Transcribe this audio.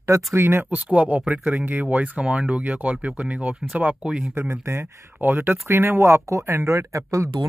Touch screen है उसको आप ऑपरेट करेंगे, वॉइस कमांड हो गया, कॉल पे करने का ऑप्शन, सब आपको यहीं पर मिलते हैं। और जो टच स्क्रीन है वो आपको एंड्रॉयड एप्पल दोनों।